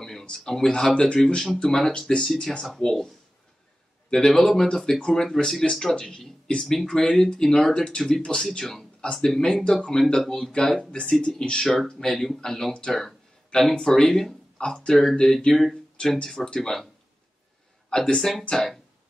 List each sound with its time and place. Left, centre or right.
0.0 s speech: centre
2.8 s speech: centre
4.1 s speech: centre
12.1 s speech: centre
17.8 s speech: centre